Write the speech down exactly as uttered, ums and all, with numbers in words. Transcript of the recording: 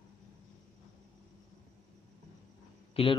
Killer.